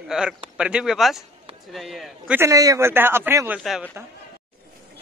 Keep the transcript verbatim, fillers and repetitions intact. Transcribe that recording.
और प्रदीप के पास कुछ नहीं है, कुछ नहीं है बोलता है, अपने बोलता है, बता।